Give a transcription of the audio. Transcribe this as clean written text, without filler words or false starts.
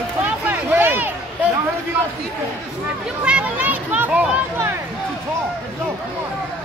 Forward, leg. Hey, You grab a leg, go forward. You're too tall. Let's go. Come on.